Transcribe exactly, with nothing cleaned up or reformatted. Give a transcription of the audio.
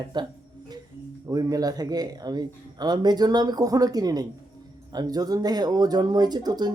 একটা। ওই মেলা থেকে আমি আমার মেয়ের জন্য আমি কখনো কিনি নাই। আমি যতদিন দেখে ও জন্ম হয়েছে ততদিন।